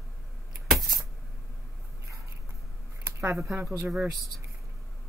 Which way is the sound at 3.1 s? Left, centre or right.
Right.